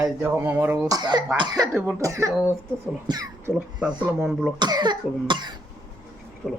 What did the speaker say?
দেখো আমার অবস্থা, ভাত টেবিলটা কি অবস্থা। চলো চলো, তারপরে মন ব্লক করুন না, চলো।